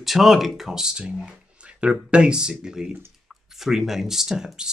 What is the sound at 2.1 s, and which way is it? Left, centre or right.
Speech, centre.